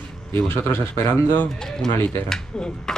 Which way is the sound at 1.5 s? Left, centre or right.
Centre.